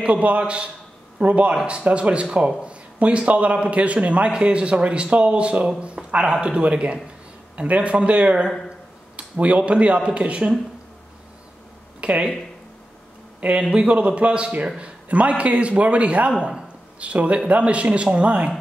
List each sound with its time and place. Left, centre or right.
0.0 s a man's voice: right
12.0 s speech: right
13.4 s a man's voice: right
16.3 s speech: centre
17.0 s a man's voice: right